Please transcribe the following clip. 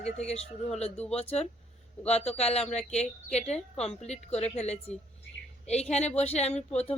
আজকে থেকে শুরু হলো 2 বছর। গতকাল আমরা কেক কেটে কমপ্লিট করে ফেলেছি। এইখানে বসে আমি প্রথম।